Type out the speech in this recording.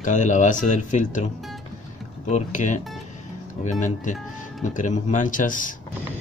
Acá de la base del filtro, porque obviamente no queremos manchas.